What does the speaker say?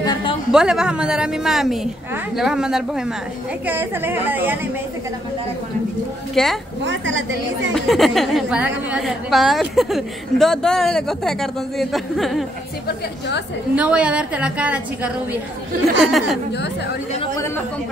Cartón. ¿Vos le vas a mandar a mi mami? ¿Ah? ¿Le vas a mandar vos a mami? Es que esa le dije a la Diana y me dice que la mandara con la bicha. ¿Qué? Vos hasta las delicias. Para que me va a servir. Para $2 le costó ese cartoncito. Sí, porque yo sé. No voy a verte la cara, chica rubia. Yo sé, ahorita no podemos comprar.